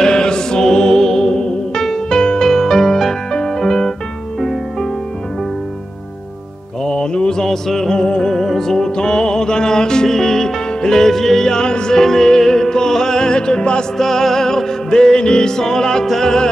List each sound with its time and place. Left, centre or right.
0.0 s music: centre
6.8 s music: centre
13.9 s music: centre